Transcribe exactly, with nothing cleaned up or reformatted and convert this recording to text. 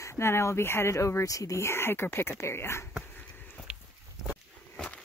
Then I will be headed over to the hiker pickup area.